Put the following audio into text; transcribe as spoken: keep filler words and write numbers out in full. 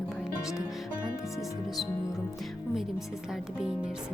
Paylaştı. Ben de sizlere sunuyorum. Umarım sizler de beğenirsiniz.